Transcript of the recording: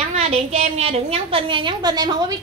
Nhắn điện cho em nha, đừng nhắn tin nha, nhắn tin em không có biết.